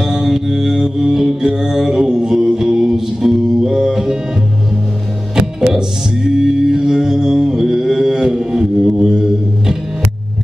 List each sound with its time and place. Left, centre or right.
0.0 s music: centre
5.8 s music: centre